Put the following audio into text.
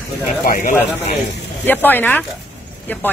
ปล่อยก็หล่น อย่าปล่อยนะ อย่าปล่อย